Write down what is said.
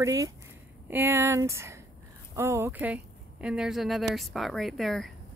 And, oh, okay. And there's another spot right there.